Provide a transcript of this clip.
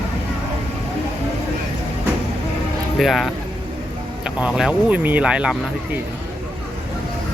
เรือ จะออกแล้วอุ้ยมีหลายลำนะพี่ๆ